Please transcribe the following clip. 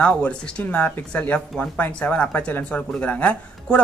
ஒரு 16 mega pixel f1.7 aperture லென்ஸோட கொடுக்குறாங்க. கூட.